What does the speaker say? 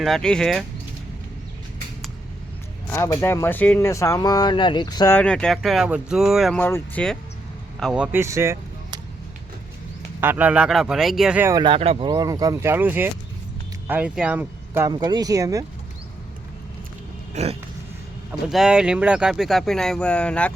લાટી છે. આ બધા મશીન ને સામાન ને રિક્ષા ને ટ્રેક્ટર, આ બધું અમારું જ છે. આ ઓફિસ છે. આટલા લાકડા ભરાઈ ગયા છે, હવે લાકડા ભરવાનું કામ ચાલુ છે. આ રીતે આમ કામ કરીએ છીએ અમે. આ બધા લીમડા કાપી કાપીને નાખ.